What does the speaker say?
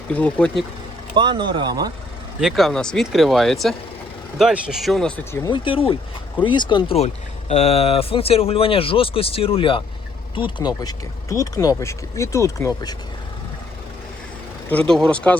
Підлокотник, панорама, яка в нас відкривається. Далі, що у нас тут є? Мультируль, круїз-контроль, функція регулювання жорсткості руля. Тут кнопочки, тут кнопочки і тут кнопочки. Дуже довго розказую.